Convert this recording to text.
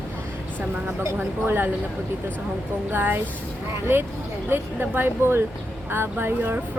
Sa mga baguhan po, lalo na po dito sa Hong Kong, guys. Let the Bible by your